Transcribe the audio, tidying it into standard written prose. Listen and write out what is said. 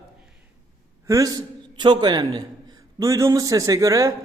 Hız çok önemli. Duyduğumuz sese göre.